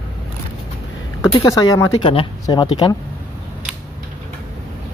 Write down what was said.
Ketika saya matikan ya, saya matikan.